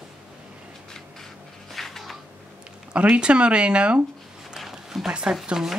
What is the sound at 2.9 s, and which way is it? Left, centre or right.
Speech, right.